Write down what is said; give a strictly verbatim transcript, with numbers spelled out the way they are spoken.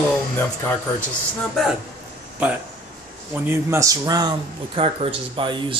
Little nymph cockroaches, it's not bad. But when you mess around with cockroaches by using